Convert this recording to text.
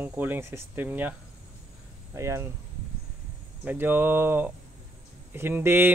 Cooling system niya. Ayan. Medyo hindi